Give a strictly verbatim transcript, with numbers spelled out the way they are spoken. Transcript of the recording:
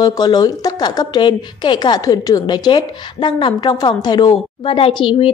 Tôi có lỗi, tất cả cấp trên, kể cả thuyền trưởng đã chết, đang nằm trong phòng thay đồ và đài chỉ huy.